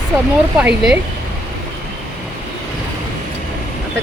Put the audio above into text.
समोर पाहिले. आता.